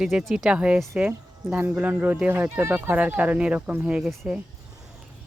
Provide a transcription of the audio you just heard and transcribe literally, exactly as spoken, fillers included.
যে চিটা হয়েছে ধানগুলো রোদে হয়তো বা খরার কারণে এরকম হয়ে গেছে।